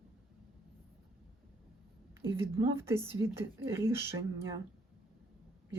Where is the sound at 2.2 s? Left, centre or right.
Centre.